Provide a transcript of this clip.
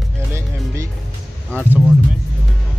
LAMB 800 वाट में। ये देखो।